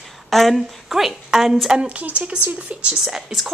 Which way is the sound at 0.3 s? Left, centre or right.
Centre.